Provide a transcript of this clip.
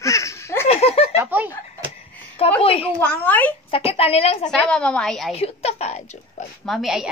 Kapoy. Kapoy. Guwang oy. Sakit ani lang sakit. Sama Mama Ay Ay. Cute ta ka jud. Mami Ay.